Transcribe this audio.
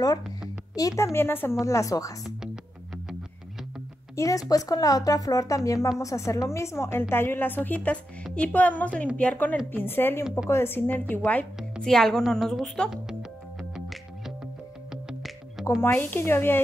Flor y también hacemos las hojas. Y después con la otra flor también vamos a hacer lo mismo, el tallo y las hojitas. Y podemos limpiar con el pincel y un poco de Synergy Wipe si algo no nos gustó. Como ahí que yo había